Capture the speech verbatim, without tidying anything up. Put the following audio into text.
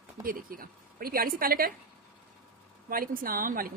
ये देखिएगा, बड़ी प्यारी सी पैलेट है। वालेकुम सलाम, वालेकुम।